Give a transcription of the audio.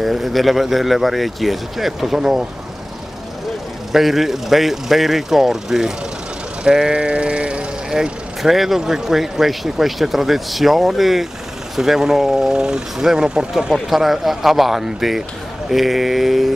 Delle varie chiese. Certo, sono bei ricordi e credo che queste tradizioni si devono portare avanti. E